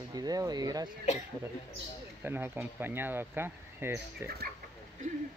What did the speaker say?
El video y gracias, pues, por habernos acompañado acá.